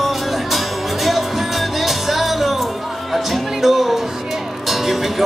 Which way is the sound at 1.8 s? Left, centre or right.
Centre.